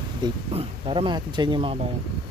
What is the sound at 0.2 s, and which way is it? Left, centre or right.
Speech, right.